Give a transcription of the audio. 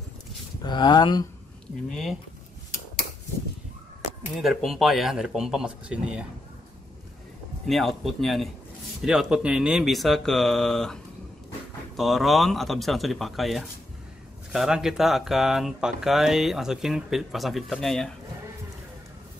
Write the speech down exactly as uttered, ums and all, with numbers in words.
Dan ini ini dari pompa ya, dari pompa masuk ke sini ya. Ini outputnya nih. Jadi outputnya ini bisa ke toron atau bisa langsung dipakai ya. Sekarang kita akan pakai, masukin pasang filternya ya.